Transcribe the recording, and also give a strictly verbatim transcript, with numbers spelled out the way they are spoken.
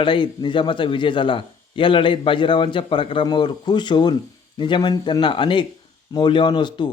लढाईत निजामाचा विजय झाला. या लढाईत बाजीरावांच्या पराक्रमावर खुश होऊन निजामाने त्यांना अनेक मौल्यवान वस्तू.